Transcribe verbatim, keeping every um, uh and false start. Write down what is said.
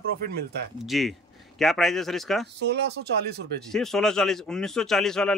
Profit मिलता है। जी, क्या प्राइस है सर इसका? सोलह सौ चालीस रुपए जी। सिर्फ सोलह चालीस, उन्नीस सौ चालीस वाला।